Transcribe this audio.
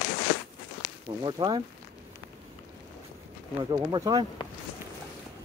One more time. You want to go one more time?